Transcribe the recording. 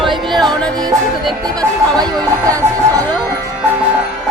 সবাই মিলে রওনা দিয়েছি, তো দেখতেই পাচ্ছি সবাই ওই দিকে আছে। চলো।